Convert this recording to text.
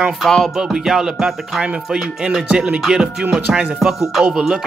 Downfall, but we all about the climbing for you in the jet. Let me get a few more chimes and fuck who overlook.